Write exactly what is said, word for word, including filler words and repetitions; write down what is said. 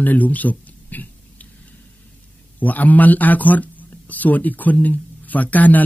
ในหลุมศพ วะอัมมัลอาคอรส่วนอีกคนหนึ่งฟากานะ